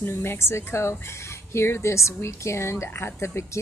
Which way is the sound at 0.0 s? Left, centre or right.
Left.